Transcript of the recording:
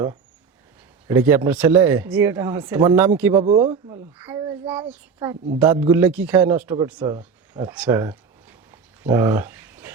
এটা কি আপনার ছেলে? জি, ওটা আমার ছেলে। তোমার নাম কি বাবু? বলো। দাঁতগুলো কি খায় নষ্ট করছো? আচ্ছা।